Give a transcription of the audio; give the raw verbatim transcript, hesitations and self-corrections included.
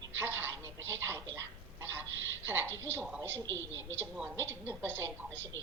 ค้าขายในประเทศไทยเป็นหลักนะคะขณะที่ผู้ส่งออก เอส เอ็ม อี เนี่ยมีจำนวนไม่ถึง หนึ่งเปอร์เซ็นต์ของ เอส เอ็ม อี